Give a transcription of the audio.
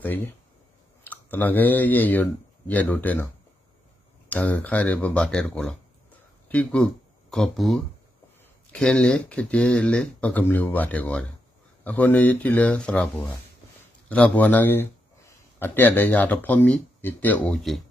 သ့ သနာ်က့ ယအဲၣ်ဒိးတဲနီၤ, တၢ်ဂ့ၢ်ခါအံၤဒီးပဘၣ်တဲသကိးလီၤ. ထံကီၢ်ပူၤ KNLA KTLA ပကမျၢၢ်ပဘၣ်တဲကိးဂၤဒဲး. အဃိန့ၣ် ယထံၣ်လၢသရၣ်ပိာ်ဧါ, သရၣ်ပိာ်ဧါနာ်က့ အတဲဒီးယၤတဖီမံၤ ယတဲအိၣ်က့ၤ.